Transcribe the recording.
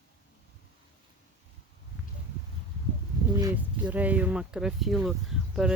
І спірею макрофілу.